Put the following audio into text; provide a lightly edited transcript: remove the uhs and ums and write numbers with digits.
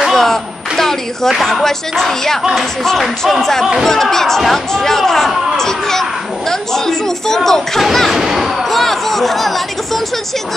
这个道理和打怪升级一样，DC 正在不断的变强，只要他今天能制住疯狗康纳，哇，疯狗康纳来了一个风车切割。